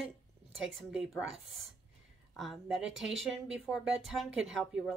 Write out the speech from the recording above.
Take some deep breaths. Meditation before bedtime can help you